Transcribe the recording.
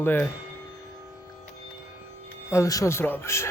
Але що зробиш?